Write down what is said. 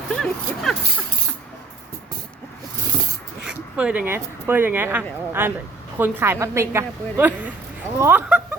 เปิดยังไง เปิดยังไงอ่ะ คนขายพลาสติกอะ เปิดอย่างนี้ โอ้